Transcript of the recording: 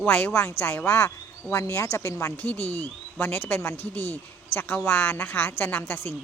ไว้วางใจว่าวันนี้จะเป็นวันที่ดี วันนี้จะเป็นวันที่ดี จักรวาลนะคะ จะนำแต่สิ่ง